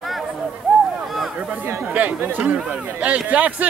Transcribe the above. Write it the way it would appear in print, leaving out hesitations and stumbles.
Okay, two. Hey, Jackson.